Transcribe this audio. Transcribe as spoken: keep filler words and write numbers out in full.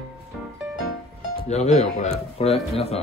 やべえよ、これ。これ、皆さん。